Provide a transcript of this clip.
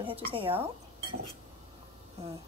해주세요.